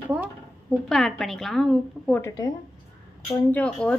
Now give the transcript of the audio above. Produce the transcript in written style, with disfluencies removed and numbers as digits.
இப்போது உப்பு ஆட் பண்ணிக்கலாம். உப்பு போட்டுட்டு கொஞ்சம் ஒரு